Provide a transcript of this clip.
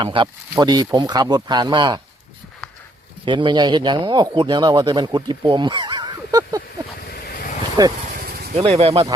ำครับ พอดีผมขับรถผ่านมา เห็นแม่ใหญ่เฮ็ดหยังน้อ ขุดหยังเนาะ ว่าแต่แม่นขุดจิโปม ก็เลยแวะมาถ